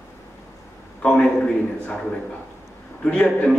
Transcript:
ကောင်းတဲ့အတွေးတွေနဲ့အစားထိုးလိုက်ပါ။ဒုတိယတန